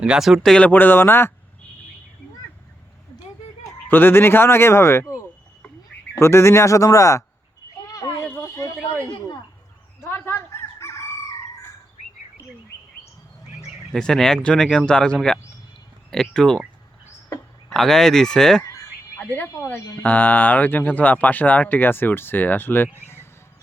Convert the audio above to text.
গাছে উঠতে গেলে পড়ে যাবে না? প্রতিদিনই খাও নাকি এভাবে? প্রতিদিনই আসো তোমরা? দেখছেন একজনে কিন্তু আরেকজনকে একটু আগায় দিছে, আর আরেকজন কিন্তু পাশের আরেকটি গাছে উঠছে। আসলে।